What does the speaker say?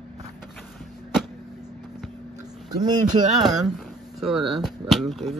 To mean to on, sorta.